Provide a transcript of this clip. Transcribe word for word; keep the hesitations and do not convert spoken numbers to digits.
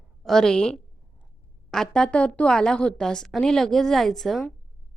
अरे, आता तर तू आला होतास आणि लगेच जायचं?